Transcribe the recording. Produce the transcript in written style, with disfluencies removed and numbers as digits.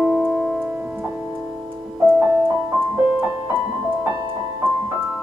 (no speech)